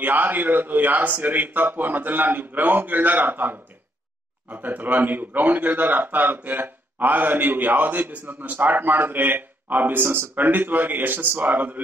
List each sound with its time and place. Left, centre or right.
0.0 s a man's voice: right